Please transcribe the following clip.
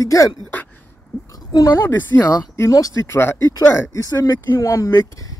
Girl, una no dey see am, e no still try. E try. E say make e wan make.